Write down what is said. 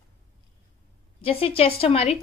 जैसे चेस्ट हमारी